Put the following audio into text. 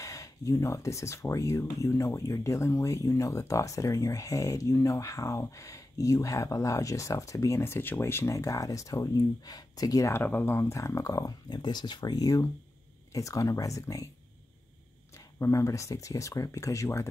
You know if this is for you. You know what you're dealing with. You know the thoughts that are in your head. You know how you have allowed yourself to be in a situation that God has told you to get out of a long time ago. If this is for you, it's going to resonate. Remember to stick to your script because you are the